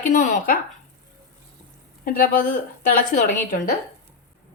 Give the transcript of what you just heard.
നോക്കാം. എന്നിട്ട് അപ്പോൾ അത് തിളച്ച് തുടങ്ങിയിട്ടുണ്ട്.